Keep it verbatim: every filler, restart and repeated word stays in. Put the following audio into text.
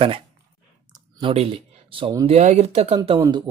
ನೋಡಿ ಇಲ್ಲಿ. ಸೊ ಅವನದೇ ಆಗಿರ್ತಕ್ಕಂಥ ಒಂದು.